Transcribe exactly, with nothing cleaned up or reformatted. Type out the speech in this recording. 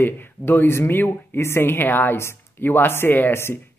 dois mil e cem reais e o A C S.